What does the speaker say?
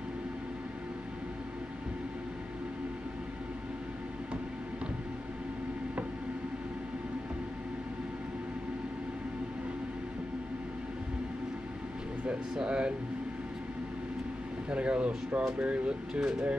That side kind of got a little strawberry look to it there.